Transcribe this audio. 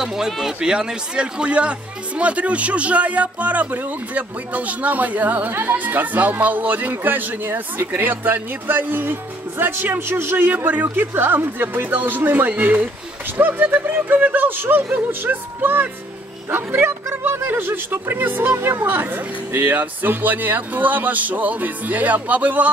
Домой был пьяный в стельку я, смотрю, чужая пара брюк, где быть должна моя. Сказал молоденькой жене, секрета не таи, зачем чужие брюки там, где быть должны мои? Что где ты брюками дал, шел бы лучше спать. Там тряпка рваная лежит, что принесла мне мать. Я всю планету обошел, везде я побывал.